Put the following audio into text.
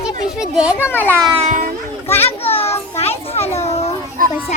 पिशवी दे ग मला. का ग, काय झालं? कशा?